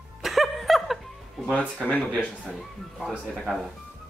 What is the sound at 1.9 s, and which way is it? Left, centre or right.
Speech, left.